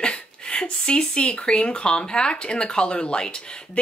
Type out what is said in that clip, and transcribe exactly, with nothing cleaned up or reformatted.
C C Cream Compact in the color Light. They